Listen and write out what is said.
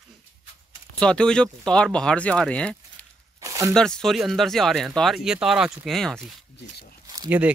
साथियों ये जो तार बाहर से आ रहे हैं, अंदर से आ रहे हैं तार, ये तार आ चुके हैं यहाँ से। जी सर। ये देख।